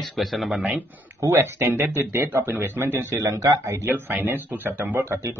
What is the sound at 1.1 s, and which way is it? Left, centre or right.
A man's voice, right.